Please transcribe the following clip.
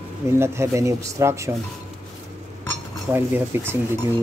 Will not have any obstruction while we are fixing the new